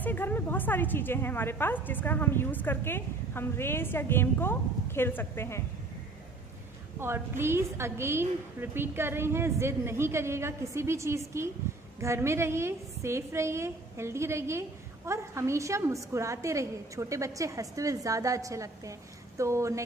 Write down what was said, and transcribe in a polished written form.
ऐसे घर में बहुत सारी चीज़ें हैं हमारे पास जिसका हम यूज़ करके हम रेस या गेम को खेल सकते हैं। और please again repeat कर रहे हैं, ज़िद नहीं करिएगा किसी भी चीज़ की। घर में रहिए, सेफ रहिए, हेल्दी रहिए और हमेशा मुस्कुराते रहिए। छोटे बच्चे हंसते हुए ज़्यादा अच्छे लगते हैं। तो।